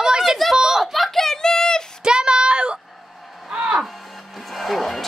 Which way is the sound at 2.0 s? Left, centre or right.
Right.